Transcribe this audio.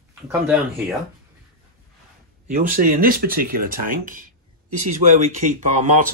And come down here, you'll see in this particular tank, this is where we keep our